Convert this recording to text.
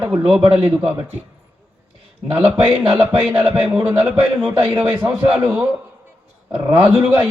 లోబడలేదు కాబట్టి 40 40 40 3 40 120 సంవత్సరాలు రాజులుగా.